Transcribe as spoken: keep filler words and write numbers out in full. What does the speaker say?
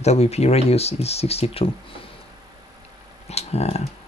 W P radius is sixty-two. Uh,